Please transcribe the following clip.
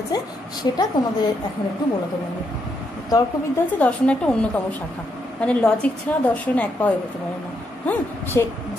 সেটা তোমাদের এখন একটু বলে দেবো আমি। তর্কবিদ্যা হচ্ছে দর্শনের একটা অন্যতম শাখা, মানে লজিক ছাড়া দর্শন এক পাও এগোতে পারে না। হ্যাঁ, সে।